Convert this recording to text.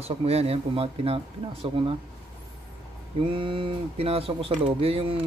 Pasok mo yan, yan, pinasok ko na. Yung pinasok ko sa loob, yun yung